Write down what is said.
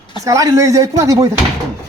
আজকে লাড়ি লই যাই কোনা দিয়ে বই থাকি।